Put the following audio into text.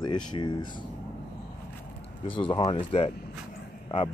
The issues. This was the harness that I